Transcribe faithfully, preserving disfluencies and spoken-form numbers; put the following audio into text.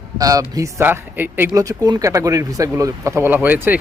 Visa, এগুলো হচ্ছে কোন ক্যাটাগরির ভিসাগুলো কথা বলা হয়েছে।